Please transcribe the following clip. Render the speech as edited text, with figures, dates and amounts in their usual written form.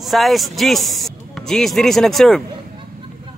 Size G's. G's diri sa nag-serve.